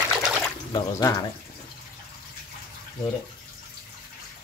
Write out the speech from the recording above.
Đầu nó ra đấy. Rồi đấy.